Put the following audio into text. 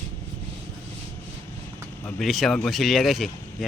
Mabilis siya magmasilya guys eh. Yan.